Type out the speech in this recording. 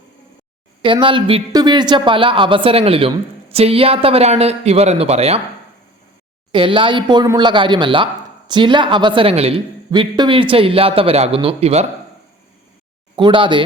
എന്നാൽ വിട്ടുവീഴ്ച പല അവസരങ്ങളിലും ചെയ്യാത്തവരാണ് ഇവർ എന്ന് പറയാം. എല്ലായ്പ്പോഴുമുള്ള കാര്യമല്ല, ചില അവസരങ്ങളിൽ വിട്ടുവീഴ്ച ഇല്ലാത്തവരാകുന്നു ഇവർ. കൂടാതെ